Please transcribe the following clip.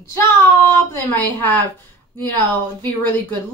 Job, they might have, you know, be really good.